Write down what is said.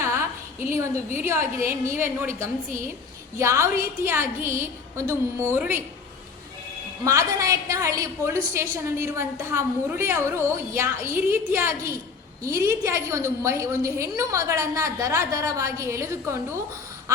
ಇಲ್ಲಿ ಒಂದು ವಿಡಿಯೋ ಆಗಿದೆ, ನೀವೇ ನೋಡಿ ಗಮನಿಸಿ ಯಾವ ರೀತಿಯಾಗಿ ಒಂದು ಮುರುಳಿ ಮಾದನಾಯಕನಹಳ್ಳಿ ಪೊಲೀಸ್ ಸ್ಟೇಷನ್ ಇರುವಂತಹ ಮುರುಳಿ ಅವರು ಈ ರೀತಿಯಾಗಿ ಒಂದು ಹೆಣ್ಣು ಮಗಳನ್ನ ದರ ದರವಾಗಿ ಎಳೆದುಕೊಂಡು.